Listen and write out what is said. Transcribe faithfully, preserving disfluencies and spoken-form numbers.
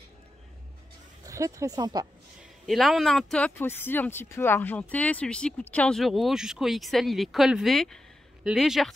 Très très sympa. Et là, on a un top aussi un petit peu argenté. Celui-ci coûte quinze euros jusqu'au X L. Il est col V, légère.